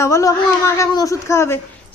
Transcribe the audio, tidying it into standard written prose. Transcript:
বলো, এখন আমাকে এখন ওষুধ খাওয়াবে।